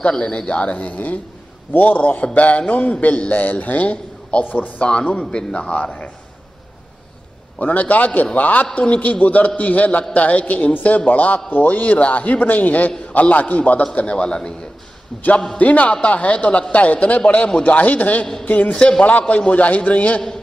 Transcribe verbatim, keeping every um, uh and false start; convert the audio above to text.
कर लेने जा रहे हैं वो रुहबानुम बिल-लैल हैं और फुरसानुम बिन-नहार है। उन्होंने कहा कि रात उनकी गुजरती है, लगता है कि इनसे बड़ा कोई राहिब नहीं है, अल्लाह की इबादत करने वाला नहीं है। जब दिन आता है तो लगता है इतने बड़े मुजाहिद हैं कि इनसे बड़ा कोई मुजाहिद नहीं है।